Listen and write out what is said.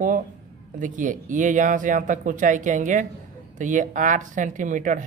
देखिए ये यहाँ से यहाँ तक ऊंचाई कहेंगे तो ये 8 सेंटीमीटर।